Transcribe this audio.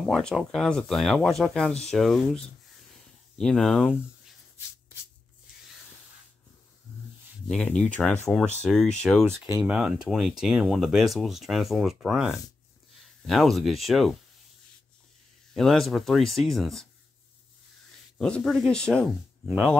Watch all kinds of things. I watch all kinds of shows. You know. They got new Transformers series shows came out in 2010. One of the best was Transformers Prime. And that was a good show. It lasted for 3 seasons. It was a pretty good show. I